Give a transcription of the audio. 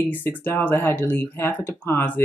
$86. I had to leave half a deposit.